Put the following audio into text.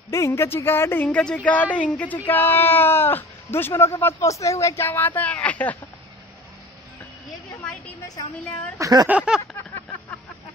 Drink चिका drink चिका drink चिका, दुश्मनों के पास पहुंचते हुए, क्या बात है। ये भी हमारी टीम में शामिल है। और।